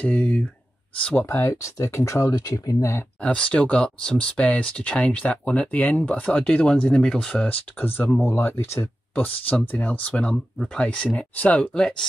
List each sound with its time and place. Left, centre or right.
0.0 s speech: centre
1.1 s speech: left
3.2 s speech: centre
7.8 s speech: left
9.1 s speech: left